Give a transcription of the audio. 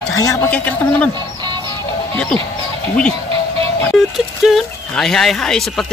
Cahaya apa kira-kira teman-teman? Lihat tuh. Wih. Hai hai hai, seperti